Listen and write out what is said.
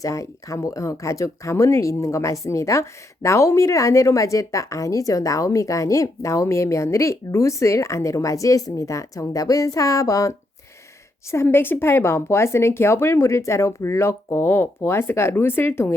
자, 가족 가문을 잇는 거 맞습니다. 나오미를 아내로 맞이했다. 아니죠. 나오미가 아닌 나오미의 며느리 룻을 아내로 맞이했습니다. 정답은 4번. 318번 보아스는 겹을 물을 자로 불렀고 보아스가 룻을 통해.